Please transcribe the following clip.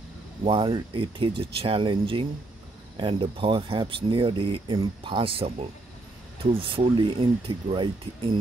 While it is challenging and perhaps nearly impossible to fully integrate.